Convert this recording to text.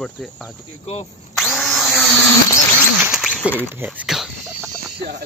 बढ़ते आगे। तेरी भैंस का।